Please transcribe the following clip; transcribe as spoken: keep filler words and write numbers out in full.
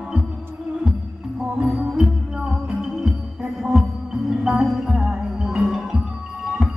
ผม ลง กระทง ใบใหม่